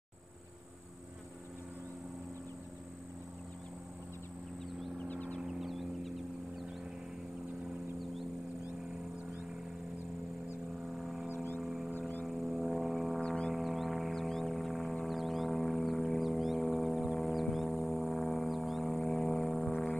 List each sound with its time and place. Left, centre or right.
5.0 s vehicle: left
5.4 s vehicle: centre
10.9 s a sound: centre
12.3 s music: centre